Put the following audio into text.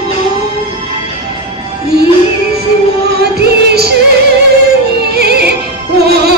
你是我的思念，我。